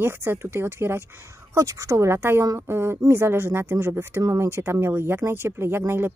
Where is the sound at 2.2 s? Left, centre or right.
Right.